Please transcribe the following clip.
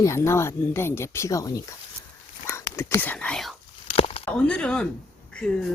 안 나왔는데 이제 비가 오니까 막 느끼잖아요. 오늘은 그.